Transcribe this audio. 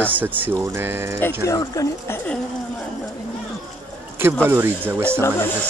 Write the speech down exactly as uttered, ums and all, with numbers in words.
Manifestazione? E che organi- eh, Che valorizza questa manifestazione?